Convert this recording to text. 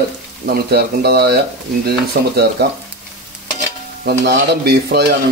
നമ്മൾ ചേർക്കേണ്ടതായ ഇൻഗ്രീഡിയൻസ് നമ്മൾ ചേർക്കാം. നാടൻ ബീഫ് ഫ്രൈ ആണ്.